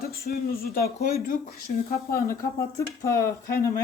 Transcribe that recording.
Suyumuzu da koyduk. Şimdi kapağını kapatıp kaynamaya.